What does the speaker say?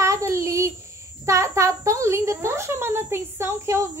Ali. Tá tão linda, tão chamando atenção que eu